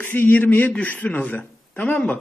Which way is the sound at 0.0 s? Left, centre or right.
Left.